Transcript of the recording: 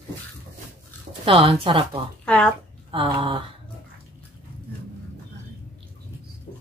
Ito, ang sarap po. Sarap. Ah.